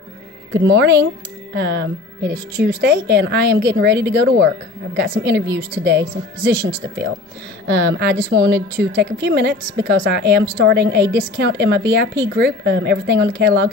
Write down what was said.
Good morning. It is Tuesday, and I am getting ready to go to work. I've got some interviews today, some positions to fill. I just wanted to take a few minutes because I am starting a discount in my VIP group. Everything on the catalog.